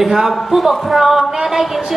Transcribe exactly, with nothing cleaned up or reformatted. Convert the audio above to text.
ครับ ผู้ปกครองเนี่ยได้ยินชื่อ